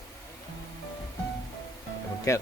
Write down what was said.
Forget.